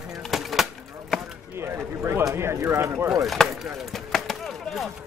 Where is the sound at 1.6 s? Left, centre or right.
Right.